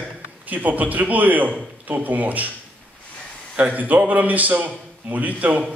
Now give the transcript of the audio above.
ki pa potrebujejo to pomoč. Kajti dobra misel, molitev.